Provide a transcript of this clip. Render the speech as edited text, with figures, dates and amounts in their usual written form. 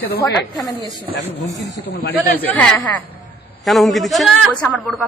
হঠাৎ থেমে দিয়েছিল। হ্যাঁ হ্যাঁ। কেন হুমকি দিচ্ছে? বলছে আমার বড়।